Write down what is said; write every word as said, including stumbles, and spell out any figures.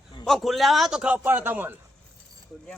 પણ ખુલ્લા આવે તો ખબર પડે તમને.